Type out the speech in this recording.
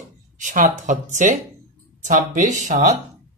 7 হচ্ছে 26 7।